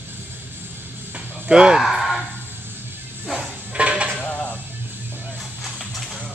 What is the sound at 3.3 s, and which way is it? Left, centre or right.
Dishes, right.